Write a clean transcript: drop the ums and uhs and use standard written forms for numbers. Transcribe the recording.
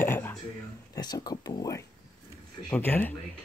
That's a good boy. Go get it.